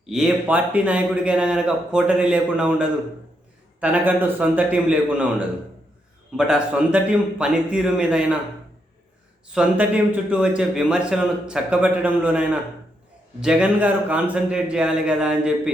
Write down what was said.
ఏ party నాయకుడికైనా కనుక coterie లేకుండా ఉండదు, తనకంటూ సొంత టీం లేకుండా ఉండదు. బట్ ఆ సొంత టీం పనితీరు మీదైనా, సొంత టీం చుట్టూ వచ్చే విమర్శలను చక్కబెట్టడంలోనైనా జగన్ గారు కాన్సన్ట్రేట్ చేయాలి కదా అని చెప్పి.